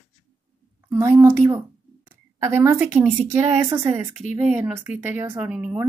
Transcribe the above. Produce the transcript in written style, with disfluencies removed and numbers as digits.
No hay motivo. Además de que ni siquiera eso se describe en los criterios o en ninguna.